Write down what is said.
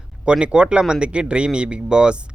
కొన్ని కోట్ల మందికి డ్రీమ్ ఈ బిగ్ బాస్.